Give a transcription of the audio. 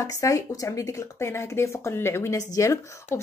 كساي وتعملي ديك القطينه هكذا فوق العوينات ديالك.